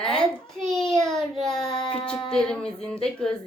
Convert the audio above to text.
Öpüyorum. Küçüklerimizin de göz.